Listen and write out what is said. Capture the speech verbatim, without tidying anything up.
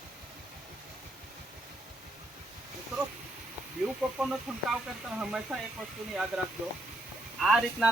મિત્રો, બ્લુ કોપરનો છંટકાવ કરતા હંમેશા એક વસ્તુને યાદ રાખજો, આ રીતના.